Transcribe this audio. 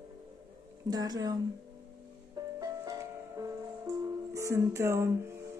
Dar sunt